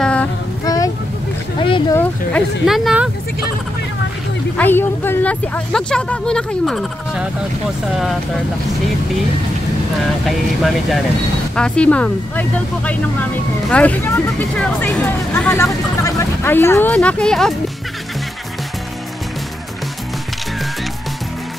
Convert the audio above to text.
Hi. Ay, hello. Ay, Nana. Kasi kilala ko kayo ng mami ko. Ay, yung pala si... Mag-shoutout muna kayo, ma'am. Shoutout po sa Tarlac City, kay Mami Janet. Ah, si ma'am. Idol po kayo ng mami ko. Ay. Sabi niya magpa-picture ako sa inyo. Akala ko di ko na kayo makikita. Ayun, okay.